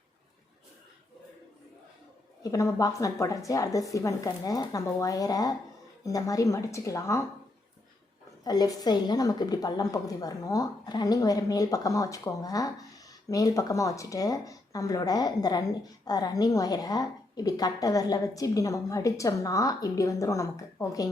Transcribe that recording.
இப்போ நம்ம box nut போட்டாச்சு. அடுத்து சிவன் கன்று. நம்ம ஒயரை இந்த மாதிரி மடிச்சுக்கலாம். லெஃப்ட் சைடில் நமக்கு இப்படி பள்ளம் பகுதி வரணும். ரன்னிங் ஒயரை மேல் பக்கமாக வச்சுக்கோங்க. மேல் பக்கமாக வச்சுட்டு நம்மளோட இந்த ரன்னிங் ஒயரை இப்படி கட்டை விரலை வச்சு இப்படி நம்ம மடித்தோம்னா இப்படி வந்துடும் நமக்கு. ஓகேங்க.